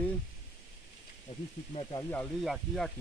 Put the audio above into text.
A gente tem que meter ali, ali, aqui e aqui.